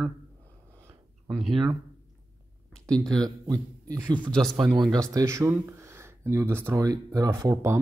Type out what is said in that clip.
One here. I think if you just find one gas station and you destroy, there are 4 pumps.